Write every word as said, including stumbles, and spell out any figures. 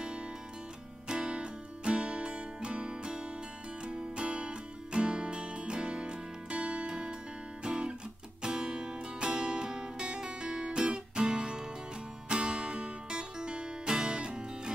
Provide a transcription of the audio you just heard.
(no speech)